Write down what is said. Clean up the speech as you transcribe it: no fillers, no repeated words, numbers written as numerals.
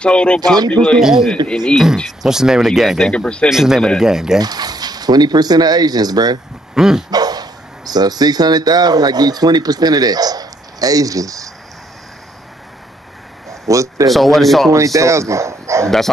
Total population in each. What's the name of the gang, gang? What's the name of the gang, gang? 20% of Asians, bruh. So 600,000, I give you 20% of that. Asians. What's that? So what is 20,000? That's